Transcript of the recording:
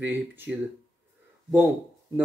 Repetida. Bom, não.